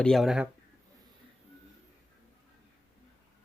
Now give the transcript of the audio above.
เดียวนะครับ